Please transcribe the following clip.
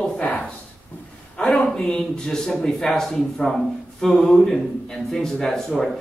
Fast. I don't mean just simply fasting from food and things of that sort.